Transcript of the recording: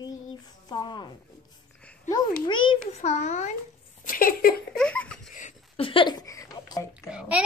Refunds. No refunds. Go.